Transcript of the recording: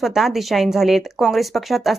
स्वतः दिशाहीन झालेत. काँग्रेस पक्षात.